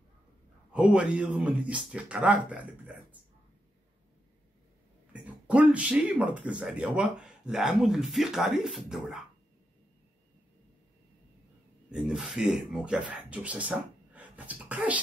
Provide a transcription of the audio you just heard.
هو اللي يضمن الاستقرار تاع البلاد، لأنه كل شيء مركز عليه، هو العمود الفقري في الدولة، لأنه فيه مكافحة جوسسة. ما تبقاش.